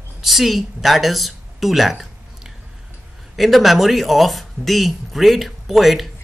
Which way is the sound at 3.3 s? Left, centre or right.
Centre.